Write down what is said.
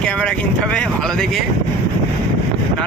Camera কিনতে হবে ভালো দেখে।